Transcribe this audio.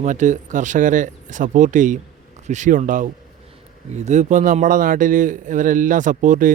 മറ്റ് കർഷകരെ സപ്പോർട്ട് ചെയ്യും, കൃഷി ഉണ്ടാവും. ഇതിപ്പം നമ്മുടെ നാട്ടിൽ ഇവരെല്ലാം സപ്പോർട്ട്.